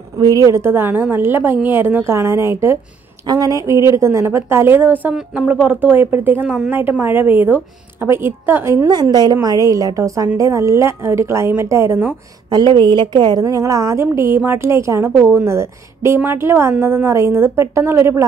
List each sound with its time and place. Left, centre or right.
0.2 s a woman's voice: right
0.5 s a woman's voice: right
2.1 s a woman's voice: right
3.3 s a woman's voice: right
9.1 s a woman's voice: right
12.4 s a woman's voice: right
13.4 s a woman's voice: right